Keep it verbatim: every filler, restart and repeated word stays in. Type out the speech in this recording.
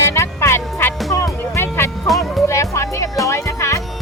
นักปั่นขัดข้องหรือไม่ขัดข้องดูแลความเรียบร้อยนะคะ